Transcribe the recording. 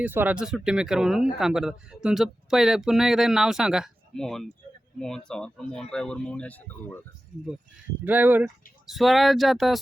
स्वराजचं सुट्टी मेकर म्हणून काम करतात. तुमचं पहिलं पुन्हा एकदा नाव सांगा. मोहन मोहन चव्हाण, पण मोहन ड्रायव्हर म्हणून या क्षेत्रात ओळख आहे. ड्रायव्हर स्वराज आता.